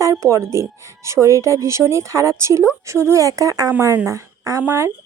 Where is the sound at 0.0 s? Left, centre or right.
Right.